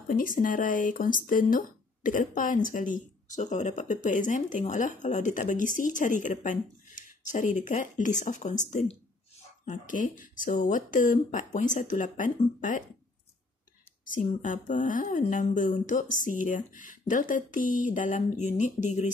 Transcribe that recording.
Apa ni, senarai constant tu dekat depan sekali. So kalau dapat paper exam, tengoklah. Kalau dia tak bagi C, cari kat depan. Cari dekat list of constant. Okay, so water 4.184 apa number untuk C dia. Delta T dalam unit degree.